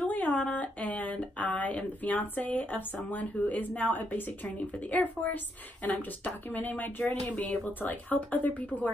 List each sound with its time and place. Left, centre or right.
0.0 s a woman's voice: left